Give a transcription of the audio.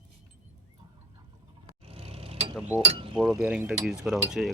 এটা বড় বেয়ারিংটা গ্রিজ করা হচ্ছে।